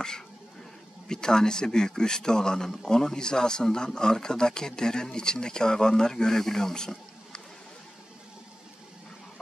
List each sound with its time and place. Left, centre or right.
1.0 s speech: centre